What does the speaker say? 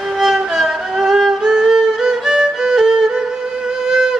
(no speech)